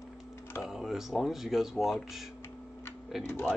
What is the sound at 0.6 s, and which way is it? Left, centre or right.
A man's voice, centre.